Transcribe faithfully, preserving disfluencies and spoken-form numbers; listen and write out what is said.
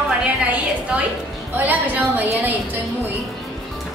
Mariana y estoy. Hola, me llamo Mariana y estoy muy.